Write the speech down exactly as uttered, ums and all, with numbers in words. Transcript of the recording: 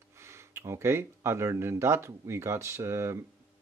Okay, other than that, we got um,